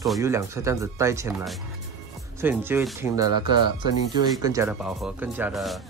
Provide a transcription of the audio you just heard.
左右两侧这样子带前来，所以你就会听的那个声音就会更加的饱和，更加的。